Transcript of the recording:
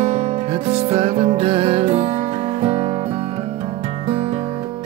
At this five and dime.